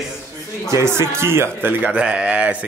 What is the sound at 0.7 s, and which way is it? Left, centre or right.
Speech, right.